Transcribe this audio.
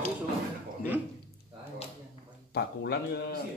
Bakulan ya.